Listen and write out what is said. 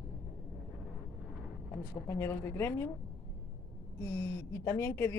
A mis compañeros de gremio y también que Dios.